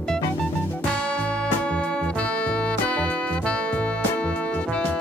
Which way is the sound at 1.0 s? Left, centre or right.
Left.